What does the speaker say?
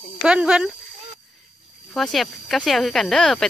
เพิ่น พ่อแซ่บกับแซ่บคือกันเด้อ ไป